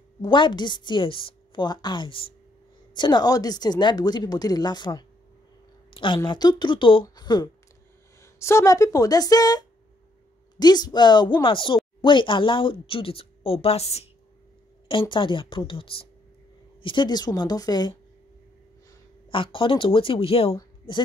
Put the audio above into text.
Wipe these tears for her eyes. Say na all these things na be wetin people take dey laugh am. And na true truth o. So my people, they say this woman so wey allow Judith Obasi enter their products. He say this woman don fair, according to wetin we hear o. They say.